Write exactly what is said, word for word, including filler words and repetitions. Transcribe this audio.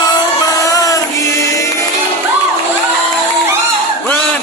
Pergi.